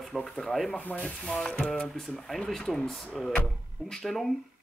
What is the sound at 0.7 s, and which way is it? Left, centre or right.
Speech, left.